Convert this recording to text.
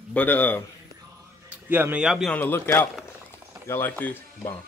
But yeah, man, y'all be on the lookout. Y'all like this? Bomb.